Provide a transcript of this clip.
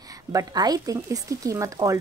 But I think इसकी कीमत।